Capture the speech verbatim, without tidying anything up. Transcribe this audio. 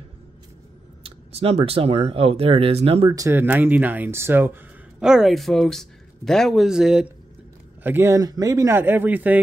It's numbered somewhere. Oh, there it is. Numbered to ninety-nine. So, all right, folks, that was it. Again, maybe not everything.